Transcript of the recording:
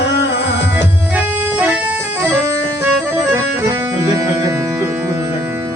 দেখো।